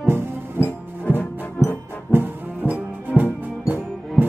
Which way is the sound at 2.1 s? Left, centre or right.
Right.